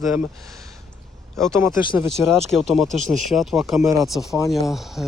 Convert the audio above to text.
Automatyczne wycieraczki, automatyczne światła, kamera cofania.